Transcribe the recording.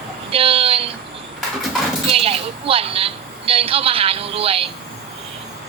เดิน ตัวใหญ่อ้วนๆนะ เดินเข้ามาหาหนูรวย